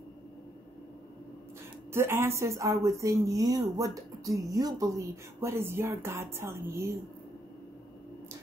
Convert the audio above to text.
The answers are within you. What do you believe? What is your God telling you?